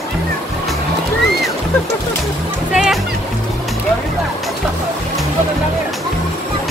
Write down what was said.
Saya. Gak bisa.